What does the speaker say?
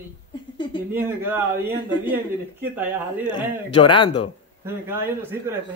Y el niño se quedaba viendo bien, fresquita, ya salida. Llorando. Se me quedaba viendo, sí, pero después.